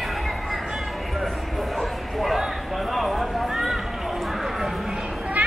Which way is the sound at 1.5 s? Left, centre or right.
Centre.